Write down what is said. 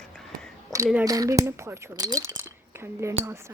Kulelerden birini parçalayıp kendilerini hastane.